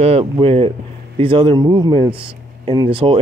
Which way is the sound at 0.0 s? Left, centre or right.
Right.